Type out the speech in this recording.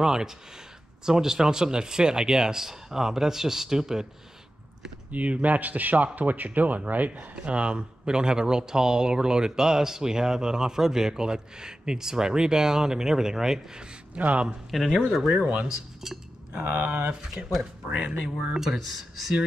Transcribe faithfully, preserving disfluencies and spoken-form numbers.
Wrong. It's someone just found something that fit, I guess. Uh, but that's just stupid. You match the shock to what you're doing, right? Um, we don't have a real tall, overloaded bus. We have an off-road vehicle that needs the right rebound. I mean, everything, right? Um, and then here were the rear ones. Uh, I forget what brand they were, but it's Series.